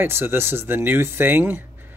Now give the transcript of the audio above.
So this is the new thing.